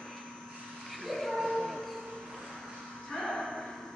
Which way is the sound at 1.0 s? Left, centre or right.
Centre.